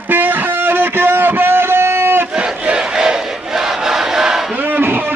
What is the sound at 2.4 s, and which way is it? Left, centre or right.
Battle cry, right.